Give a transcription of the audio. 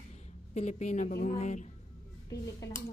Pilipina bagong hire. Pili ka lang.